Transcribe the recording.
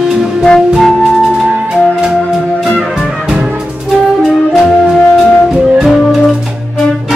(no speech)